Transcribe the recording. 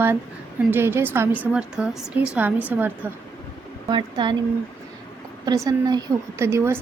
जय जय स्वामी समर्थ, श्री स्वामी समर्थ. वाटतं आणि खूप प्रसन्नही होतं दिवस.